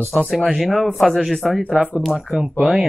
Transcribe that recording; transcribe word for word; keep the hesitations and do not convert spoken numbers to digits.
Então você imagina fazer a gestão de tráfego de uma campanha.